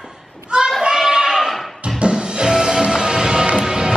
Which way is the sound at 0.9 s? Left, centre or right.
Centre.